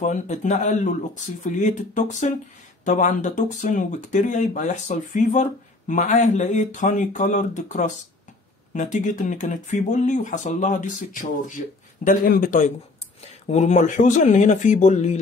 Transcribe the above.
فاتنقل له ال exfoliated toxin. طبعا ده toxin وبكتيريا، يبقى يحصل fever. معاه لقيت honey colored crust نتيجة ان كانت في bullae وحصل لها discharge. ده ال impetigo. والملحوظة ان هنا في bullae.